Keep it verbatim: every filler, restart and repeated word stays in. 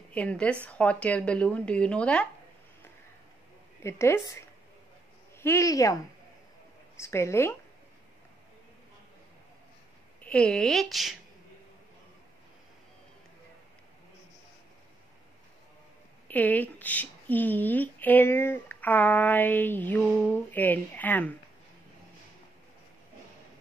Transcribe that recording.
In this hot air balloon? Do you know that? It is helium. Spelling H H E L I U M.